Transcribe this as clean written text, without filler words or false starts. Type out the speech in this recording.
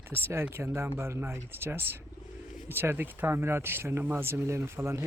Erkenden barınağa gideceğiz. İçerideki tamirat işlerini, malzemelerini falan.